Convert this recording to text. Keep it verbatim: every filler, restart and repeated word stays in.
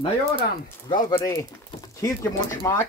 Na ja, dan wel we de Kieteltje moet smaken.